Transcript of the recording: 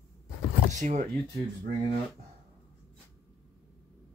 See what YouTube's bringing up.